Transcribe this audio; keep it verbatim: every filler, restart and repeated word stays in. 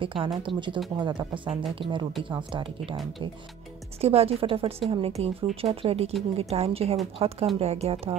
खाना, तो मुझे तो बहुत ज़्यादा पसंद है कि मैं रोटी खाऊँ अफ्तारी के टाइम पे। इसके बाद जी फटाफट से हमने cream fruit चाट रेडी की, क्योंकि टाइम जो है वो बहुत कम रह गया था।